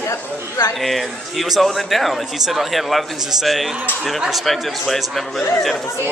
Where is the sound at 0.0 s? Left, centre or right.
Left.